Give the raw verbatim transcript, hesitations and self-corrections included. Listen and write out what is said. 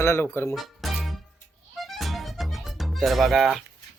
चला लवकर मग. तर बघा.